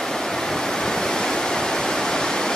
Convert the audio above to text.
(no speech)